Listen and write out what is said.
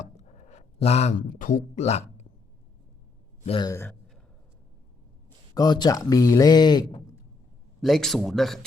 ล่างทุกหลัก นะ ก็จะมีเลข0นะ